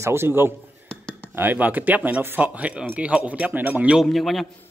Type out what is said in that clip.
6 xương gông. Đấy, và cái tép này nó cái hậu tép này nó bằng nhôm nhé các bác nhá.